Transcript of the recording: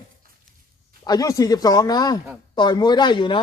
อายุ 42 นะ ต่อยมวยได้อยู่นะ